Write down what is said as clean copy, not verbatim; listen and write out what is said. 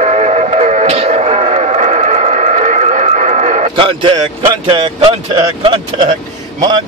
Contact, contact, contact, contact.